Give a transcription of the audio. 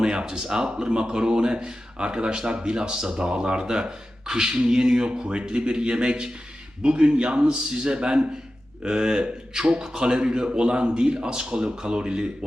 Yapacağız. Alpler makarone arkadaşlar, bilhassa dağlarda kışın yeniyor, kuvvetli bir yemek. Bugün yalnız size ben çok kalorili olan değil, az kalorili.